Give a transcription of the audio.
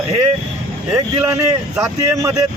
हे एक दिलाने जातीयमध्ये.